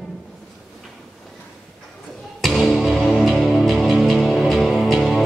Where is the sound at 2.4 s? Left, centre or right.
Centre.